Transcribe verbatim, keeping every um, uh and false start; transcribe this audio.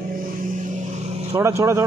छोड़ा छोड़ा छोड़ा।